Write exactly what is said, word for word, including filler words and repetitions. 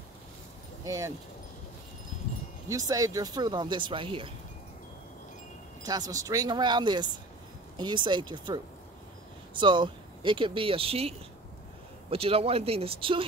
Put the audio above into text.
And you saved your fruit on this right here. Tie some string around this and you saved your fruit. So it could be a sheet, but you don't want anything that's too